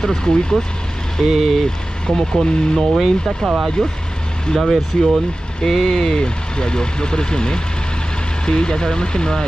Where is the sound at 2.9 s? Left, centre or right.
Centre.